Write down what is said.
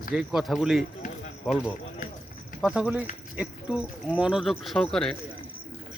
যেই কথাগুলি বলবো, কথাগুলি একটু মনোযোগ সহকারে।